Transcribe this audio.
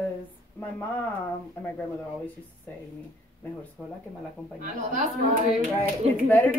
My mom and my grandmother always used to say to me, "Mejor sola que mal acompañada." I know that's right. Right? It's better.